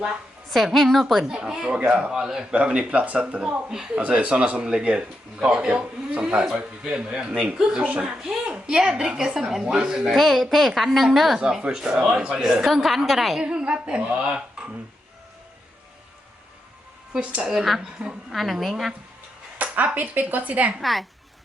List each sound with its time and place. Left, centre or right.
0.5 s a woman's voice: centre
1.2 s a woman's voice: centre
3.9 s a woman's voice: right
10.2 s a woman's voice: centre
11.6 s a woman's voice: centre
13.4 s speech: centre
17.1 s speech: right
17.4 s a woman's voice: centre
19.7 s speech: right
20.8 s a woman's voice: centre